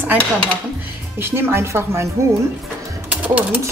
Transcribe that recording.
Einfach machen. Ich nehme einfach mein Huhn und